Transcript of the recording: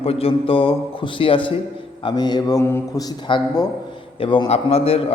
পর্যন্ত খুশি আছি আমি এবং খুশি থাকব। এবং আপনাদের।